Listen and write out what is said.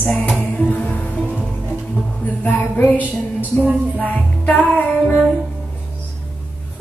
Sand. The vibrations move like diamonds.